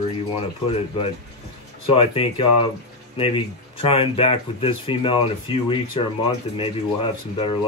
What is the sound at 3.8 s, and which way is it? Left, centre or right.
Speech, centre.